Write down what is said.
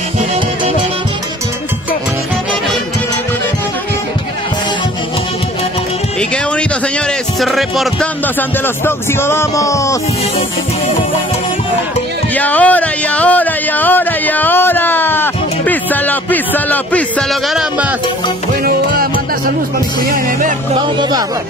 Y qué bonito, señores, reportándose ante los toxicodomos. Y ahora, y ahora, y ahora, y ahora. Písalo, písalo, písalo, caramba. Bueno, voy a mandar saludos para mi cuñado Alberto. Vamos, papá.